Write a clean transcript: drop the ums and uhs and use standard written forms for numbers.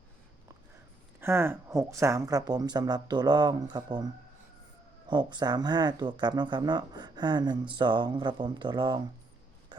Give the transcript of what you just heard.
563ครับผมสำหรับตัวร่องครับผม635ตัวกลับเนาะครับเนาะ512ครับผมตัวรอง